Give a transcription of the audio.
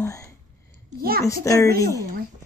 Yeah, it's sturdy.